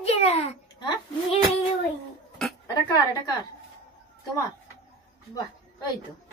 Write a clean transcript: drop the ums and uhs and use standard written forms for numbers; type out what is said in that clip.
হ্যাঁ, এটা কার? এটা কার? তোমার? বাহ, এই তো।